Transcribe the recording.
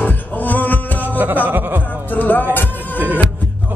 I wanna love her, but I have to love.